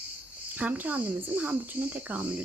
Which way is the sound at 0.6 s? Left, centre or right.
Right.